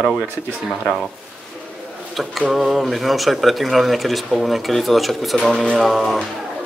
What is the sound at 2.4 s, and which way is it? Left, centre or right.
Speech, centre.